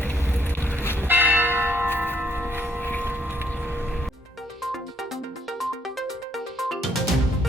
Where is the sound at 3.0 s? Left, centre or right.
Right.